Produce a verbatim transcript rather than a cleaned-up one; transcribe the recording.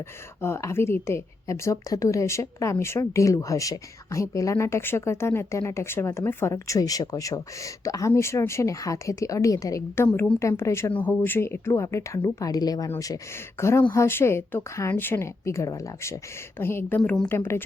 આવી રીતે એબ્ઝોર્બ થતું રહેશે, પણ આ મિશ્રણ ઢીલું હશે. અહીં પહેલાંના ટેક્સચર કરતાં અને અત્યારના ટેક્સચરમાં તમે ફરક જોઈ શકો છો. તો આ મિશ્રણ છે ને હાથેથી અડીએ ત્યારે એકદમ રૂમ ટેમ્પરેચરનું હોવું જોઈએ, એટલું આપણે ઠંડુ પાડી લેવાનું છે. ગરમ હશે તો ખાંડ છે ને પીગળવા લાગશે. તો અહીં એકદમ રૂમ ટેમ્પરેચર.